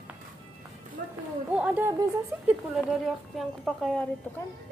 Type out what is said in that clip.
Oh, ada beza sikit pula dari yang aku pakai hari itu kan.